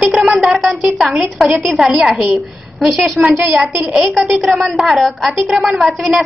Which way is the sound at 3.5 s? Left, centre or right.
Right.